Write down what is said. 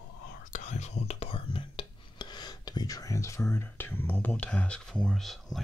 Archival Department to be transferred to Mobile Task Force.